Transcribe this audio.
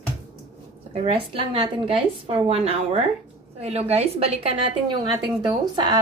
So, i-rest lang natin guys for 1 hour. So, hello guys, balikan natin yung ating dough sa